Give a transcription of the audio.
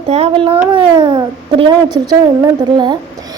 தேவையில்லாமல் தெரியாமல் வச்சிருச்சா என்னன்னு தெரில.